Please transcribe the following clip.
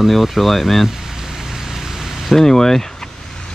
On the ultralight, man. So anyway,